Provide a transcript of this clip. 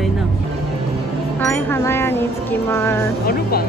はい、花屋に着きます。